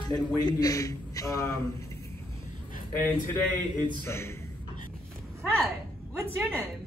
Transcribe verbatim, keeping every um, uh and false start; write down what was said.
And windy. Um, and today it's sunny. Hi, what's your name?